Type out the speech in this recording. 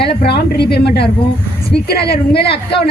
நல்ல ப்ராம்ப்ட் ரீபேமெண்ட்டாக இருக்கும். ஸ்பிக் நகர் உண்மையிலே அக்கா.